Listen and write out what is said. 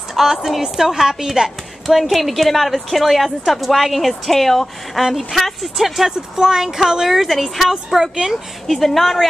Awesome. He was so happy that Glenn came to get him out of his kennel. He hasn't stopped wagging his tail. He passed his temp test with flying colors, and he's housebroken. He's been non-reactive.